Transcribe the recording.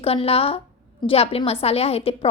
चिकनला जे आपले मसाले आहेत ते.